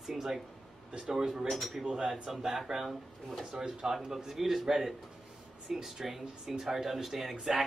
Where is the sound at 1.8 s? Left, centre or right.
Right.